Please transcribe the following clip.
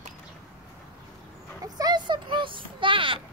I'm so surprised that.